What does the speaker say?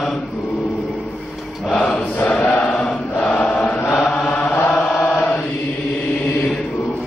Bangsa dan tanah airku.